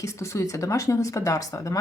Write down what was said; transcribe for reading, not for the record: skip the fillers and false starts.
Які стосуються домашнього господарства,